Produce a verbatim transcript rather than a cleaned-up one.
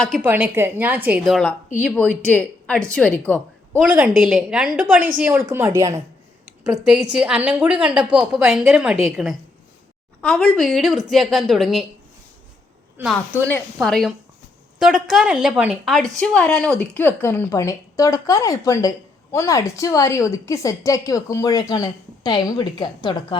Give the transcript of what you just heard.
ബാക്കി പണിയൊക്കെ ഞാൻ ചെയ്തോളാം, ഈ പോയിട്ട് അടിച്ചു വാരിക്കോ. ഓള് കണ്ടില്ലേ, രണ്ട് പണി ചെയ്യാൻ ഓൾക്ക് മടിയാണ്. പ്രത്യേകിച്ച് അന്നം കൂടി കണ്ടപ്പോൾ അപ്പോൾ ഭയങ്കര മടിയേക്കണ്. അവൾ വീട് വൃത്തിയാക്കാൻ തുടങ്ങി. നാത്തൂന് പറയും, തുടക്കാനല്ല പണി, അടിച്ചു വാരാനും ഒതുക്കി വെക്കാനാണ് പണി. തുടക്കാൻ എളുപ്പമുണ്ട്, ഒന്ന് അടിച്ചു വാരി ഒതുക്കി സെറ്റാക്കി വെക്കുമ്പോഴേക്കാണ് ടൈം പിടിക്കുക തുടക്കാൻ.